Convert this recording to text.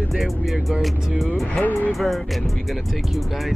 Today we are going to Hay River and we're gonna take you guys.